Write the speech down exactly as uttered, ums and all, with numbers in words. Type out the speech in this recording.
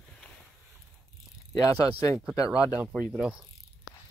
Yeah, that's what I was saying. Put that rod down before you throw.